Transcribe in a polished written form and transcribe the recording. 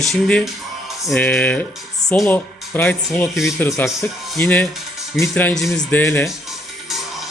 Şimdi Solo Pride Solo Tweeter'ı taktık. Yine midrange'imiz DL.